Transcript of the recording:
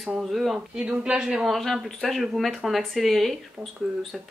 Sans œufs, hein. Et donc là je vais ranger un peu tout ça, je vais vous mettre en accéléré, je pense que ça